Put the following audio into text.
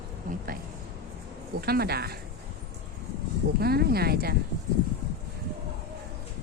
ลงไป ปลูกธรรมดา ปลูกง่ายๆ จ้ะ